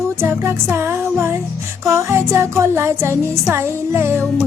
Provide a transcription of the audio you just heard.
รู้จักรักษาไว้ ขอให้เจอคนหลายใจนิสัยเลวมึง